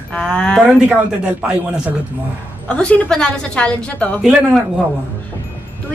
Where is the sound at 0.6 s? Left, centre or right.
Centre.